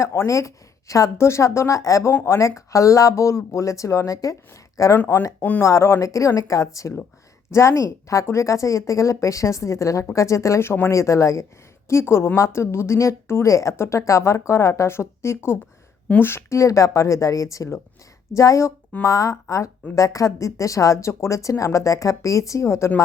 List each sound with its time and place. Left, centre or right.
0.0 s speech: left
5.4 s speech: left
5.6 s a woman's voice: left
16.6 s speech: left